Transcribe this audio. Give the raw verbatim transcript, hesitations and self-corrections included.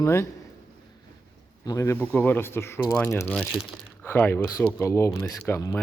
Ну, йде бокове розташування, значить, high висока, low низька.